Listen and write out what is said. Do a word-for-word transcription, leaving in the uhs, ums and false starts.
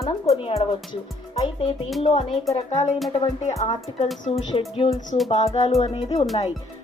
మనం కొనియాడవచ్చు. అయితే దీనిలో అనేక రకాలైనటువంటి ఆర్టికల్స్, షెడ్యూల్స్, భాగాలు అనేది ఉన్నాయి.